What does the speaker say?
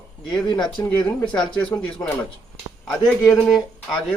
గేదె నచ్చిన గేదెని మీరు సెలెక్ట్ చేసుకుని తీసుకుని వెళ్ళొచ్చు. అదే గేదెని ఆ గేదె.